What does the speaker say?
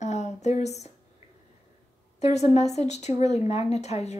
There's a message to really magnetize